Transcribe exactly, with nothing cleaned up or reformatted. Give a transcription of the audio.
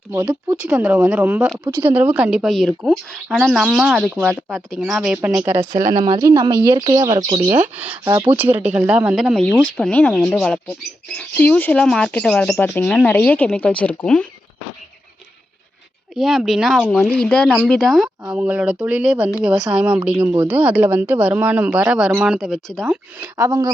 போது பூச்சி தொந்தரவு வந்து ரொம்ப பூச்சி தொந்தரவு கண்டிப்பாக இருக்கும். ஆனால் நம்ம அதுக்கு வந்து பார்த்துட்டிங்கன்னா வேப்பெண்ணெய் கரைசல் அந்த மாதிரி நம்ம இயற்கையாக வரக்கூடிய பூச்சி விரட்டிகள் தான் வந்து நம்ம யூஸ் பண்ணி நம்ம வந்து வளர்ப்போம். ஸோ யூஸ்வலாக மார்க்கெட்டில் வரது பார்த்துட்டிங்கன்னா நிறைய கெமிக்கல்ஸ் இருக்கும். ஏன் அப்படின்னா அவங்க வந்து இதை நம்பி தான் அவங்களோட தொழிலே வந்து விவசாயம் அப்படிங்கும்போது அதில் வந்துட்டு வருமானம் வர வருமானத்தை வச்சு தான் அவங்க.